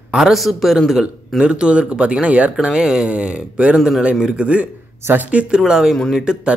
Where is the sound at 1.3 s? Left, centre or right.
Centre.